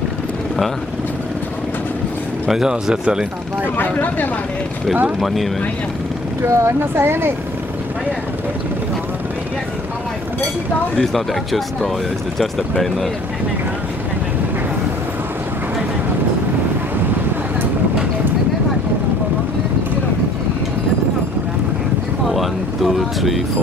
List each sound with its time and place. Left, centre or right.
2.4 s speech: centre
3.7 s speech: left
5.2 s speech: centre
6.4 s speech: right
11.0 s speech: centre
22.3 s vehicle: centre